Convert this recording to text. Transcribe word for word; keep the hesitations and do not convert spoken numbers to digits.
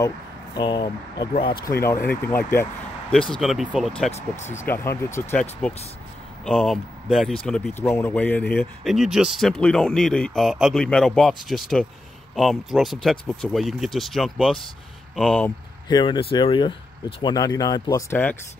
Um, a garage clean out, anything like that. This is gonna be full of textbooks. He's got hundreds of textbooks, um, that he's gonna be throwing away in here. And you just simply don't need a, uh, ugly metal box just to, um, throw some textbooks away. You can get this junk bus, um, here in this area. It's one ninety-nine plus tax.